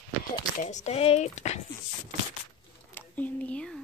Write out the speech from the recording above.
Best date. And yeah.